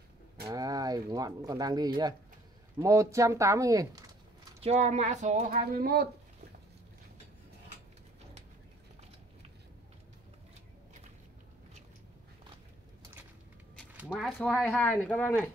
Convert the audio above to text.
Đấy, ngọn vẫn còn đang đi nhá. 180.000 cho mã số 21. Mã số 22 này các bác này.